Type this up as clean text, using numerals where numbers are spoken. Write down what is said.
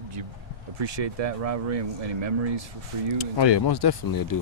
Do you appreciate that rivalry and any memories for you? Oh yeah, most definitely I do.